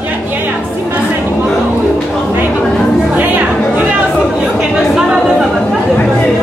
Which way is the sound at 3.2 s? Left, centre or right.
Right.